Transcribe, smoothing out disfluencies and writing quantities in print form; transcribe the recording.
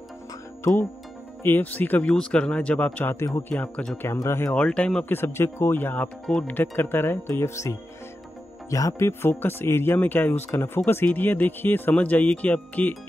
तो AFC कब use करना है? जब आप चाहते हो कि आपका जो कैमरा है ऑल टाइम आपके सब्जेक्ट को या आपको डिटेक्ट करता रहे, तो AFC। यहाँ पे फोकस एरिया में क्या यूज़ करना, फोकस एरिया देखिए समझ जाइए कि आपके